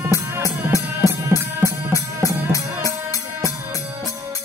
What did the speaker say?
(no speech)